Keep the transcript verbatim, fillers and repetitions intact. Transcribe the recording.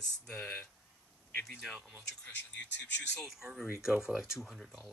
The, if you know Omocha Crush on YouTube, she sold her Ruriko for like two hundred dollars.